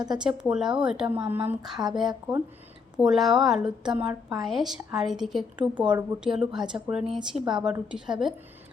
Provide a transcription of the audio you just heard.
আছে পোলাও, এটা মাম্মাম খাবে এখন। পোলাও, আলুর দম আর পায়েস। আর এদিকে একটু বরবটি আলু ভাজা করে নিয়েছি, বাবা রুটি খাবে।